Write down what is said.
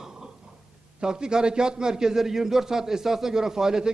Taktik harekat merkezleri 24 saat esasına göre faaliyete